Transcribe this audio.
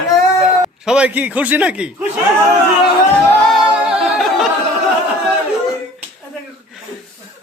সবাই কি খুশি নাকি?